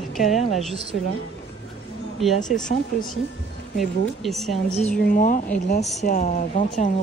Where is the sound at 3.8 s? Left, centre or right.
Centre.